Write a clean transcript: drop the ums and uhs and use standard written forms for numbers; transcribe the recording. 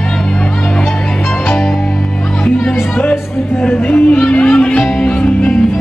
Y después te perdí.